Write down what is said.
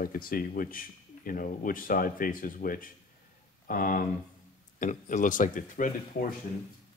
I could see which, you know, which side faces which. And it looks like the threaded portion.